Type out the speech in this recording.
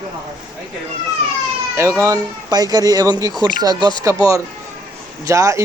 এখন পাইকারি এবং কি খুচরা গস কাপড় যা।